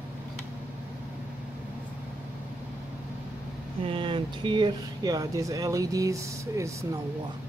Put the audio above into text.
And here, yeah, these LEDs is no work.